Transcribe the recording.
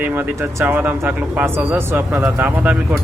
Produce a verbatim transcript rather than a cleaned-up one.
এই মাদিটার চাওয়া দাম থাকলো পাঁচ হাজার। সো আপনারা দামাদামি করতে।